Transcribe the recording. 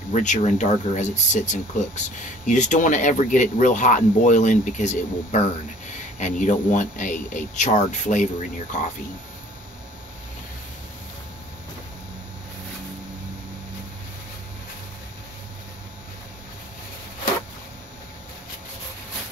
Richer and darker as it sits and cooks. You just don't want to ever get it real hot and boiling because it will burn, and you don't want a charred flavor in your coffee.